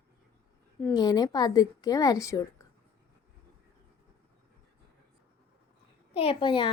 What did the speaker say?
ഇങ്ങനെ പതുക്കെ വരച്ചു കൊടുക്കുക. അപ്പോൾ ഞാൻ.